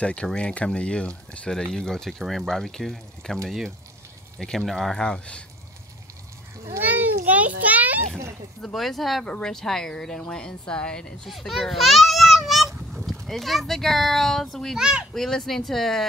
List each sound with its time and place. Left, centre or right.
0.0 s speech: centre
6.8 s children playing: right
8.6 s speech: centre
11.2 s a sound: centre
13.1 s speech: centre
14.8 s a child's voice: centre
15.1 s speech: centre